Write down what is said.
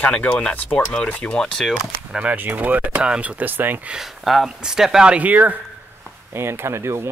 Kind of go in that sport mode if you want to, and I imagine you would at times with this thing. Step out of here and kind of do a